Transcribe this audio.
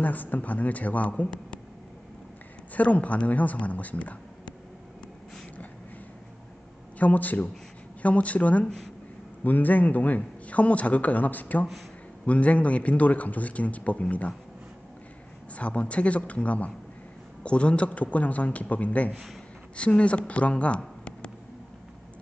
학습된 반응을 제거하고 새로운 반응을 형성하는 것입니다. 혐오치료. 혐오치료는 문제 행동을 혐오 자극과 연합시켜 문제 행동의 빈도를 감소시키는 기법입니다. 4번 체계적 둔감화. 고전적 조건 형성 기법인데 심리적 불안과